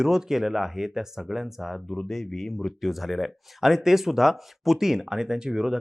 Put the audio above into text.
विरोध केलेला आहे त्या सगळ्यांचा दुर्दैवी मृत्यू झालेला आहे आणि ते सुद्धा पुतीन आणि त्यांचे विरोधक.